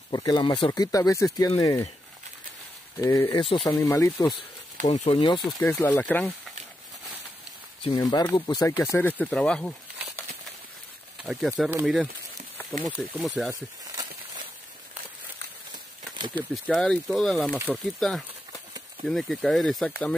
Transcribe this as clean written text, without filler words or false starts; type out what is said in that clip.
Porque la mazorquita a veces tiene esos animalitos ponzoñosos que es la alacrán. Sin embargo, pues hay que hacer este trabajo. Hay que hacerlo, miren cómo se hace. Hay que piscar y toda la mazorquita tiene que caer exactamente.